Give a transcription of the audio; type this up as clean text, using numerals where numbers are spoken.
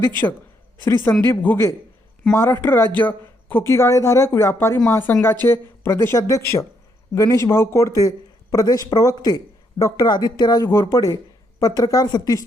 अधीक्षक श्री संदीप घुगे, महाराष्ट्र राज्य खोकीगाळेधारक व्यापारी महासंघाचे प्रदेशाध्यक्ष गणेश भाऊ कोडते, प्रदेश प्रवक्ते डॉक्टर आदित्यराज घोरपडे, पत्रकार सतीश.